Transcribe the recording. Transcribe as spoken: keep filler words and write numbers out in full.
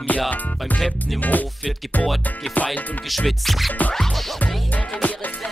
Jahr. Beim Captain im Hof wird gebohrt, gefeilt und geschwitzt.